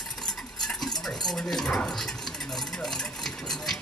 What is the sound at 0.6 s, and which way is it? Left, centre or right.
Stir, centre.